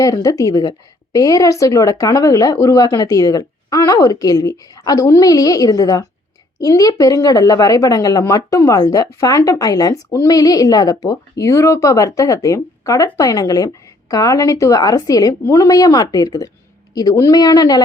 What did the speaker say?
இருந்த தீவுகள், பேரரசுகளோட கனவுகளை உருவாக்கின தீவுகள். ஆனால் ஒரு கேள்வி, அது உண்மையிலேயே இருந்ததா? இந்திய பெருங்கடல்ல வரைபடங்கள்ல மட்டும் வாழ்ந்த ஃபேண்டம் ஐலாண்ட்ஸ் உண்மையிலேயே இல்லாதப்போ யூரோப்பா வர்த்தகத்தையும் கடற்பயணங்களையும் காலனித்துவ அரசியலையும் முழுமையாக மாற்றியிருக்குது. இது உண்மையான நில.